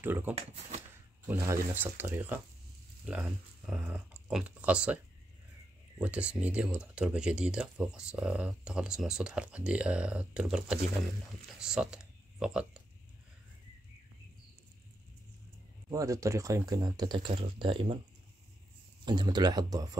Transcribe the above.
لكم هنا هذه نفس الطريقة. الآن قمت بقصة وتسميده ووضع تربة جديدة فوق التخلص من السطح التربة القديمة من السطح فقط. وهذه الطريقة يمكن أن تتكرر دائما عندما تلاحظ ضعف.